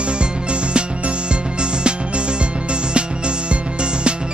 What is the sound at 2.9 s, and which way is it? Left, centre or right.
Music, right.